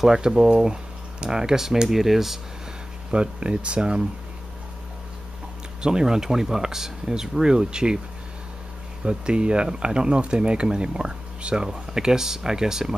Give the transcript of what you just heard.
Collectible. I guess maybe it is, but it's only around 20 bucks. It was really cheap, but the I don't know if they make them anymore. So I guess it might.